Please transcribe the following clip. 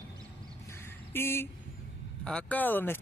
Y acá donde